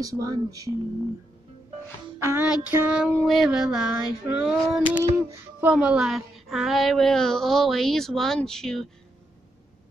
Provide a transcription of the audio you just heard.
Want you. I can't live a life running from a life. I will always want you.